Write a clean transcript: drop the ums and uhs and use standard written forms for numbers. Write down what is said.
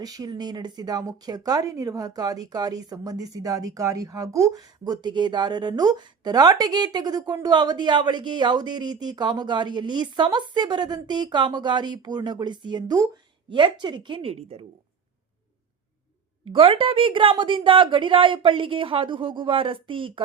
ಪರಿಶೀಲನೆ ನಡೆಸಿದ ಮುಖ್ಯ ಕಾರ್ಯನಿರ್ವಾಹಕ ಅಧಿಕಾರಿ ಸಂಬಂಧಿಸಿದ ಅಧಿಕಾರಿ ಹಾಗೂ ಗುತ್ತಿಗೆದಾರರನ್ನು ತರಾಟೆಗೆ ತೆಗೆದುಕೊಂಡು ಅವಧಿಯ ಒಳಗೆ ಯಾವುದೇ ರೀತಿ ಕಾಮಗಾರಿಯಲ್ಲಿ ಸಮಸ್ಯೆ ಬರದಂತೆ ಕಾಮಗಾರಿ ಪೂರ್ಣಗೊಳಿಸಿ ಎಂದು ಎಚ್ಚರಿಕೆ ನೀಡಿದರು. ಗೊರಟಬಿ ಗ್ರಾಮದಿಂದ ಗಡಿರಾಯಪಳ್ಳಿಗೆ ಹಾದು ಹೋಗುವ ರಸ್ತೆ.